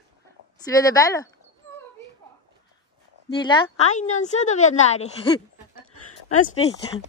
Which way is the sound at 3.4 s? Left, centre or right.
Centre.